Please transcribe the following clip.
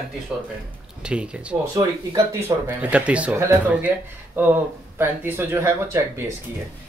3500 रुपये में। ठीक है जी। ओ सॉरी, 3100 रुपये में। 3100 गलत हो गया। 3500 जो है वो चेक बेस की है।